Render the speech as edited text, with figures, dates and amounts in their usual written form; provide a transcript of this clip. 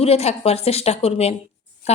দূরে থাকবার চেষ্টা করবেন।